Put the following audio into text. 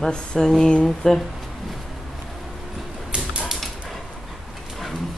Passa niente.